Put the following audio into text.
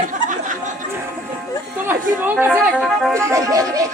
তোমার কি রোগ আছে নাকি?